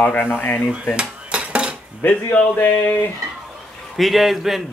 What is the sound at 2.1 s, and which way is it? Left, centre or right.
Speech, left.